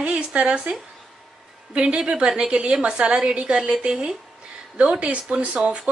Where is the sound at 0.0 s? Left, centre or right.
Right.